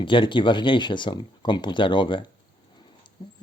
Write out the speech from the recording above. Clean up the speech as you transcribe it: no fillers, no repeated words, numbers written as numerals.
Gierki ważniejsze są, komputerowe.